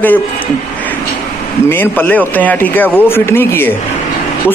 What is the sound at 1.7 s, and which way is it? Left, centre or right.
A man's voice, left.